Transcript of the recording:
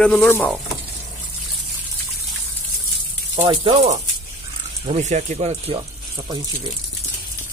Normal. Ó, então, ó. Vamos enfiar aqui agora aqui, ó. Só pra gente ver.